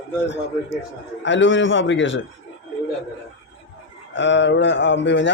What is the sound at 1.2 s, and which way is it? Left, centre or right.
Speech, left.